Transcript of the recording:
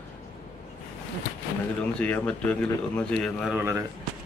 എന്തെങ്കിലും ഒന്ന് ചെയ്യാൻ പറ്റുമെങ്കിൽ ഒന്ന് ചെയ്യുന്നാൽ വളരെ.